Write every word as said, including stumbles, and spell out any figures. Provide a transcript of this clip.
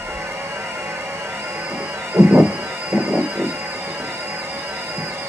(no speech)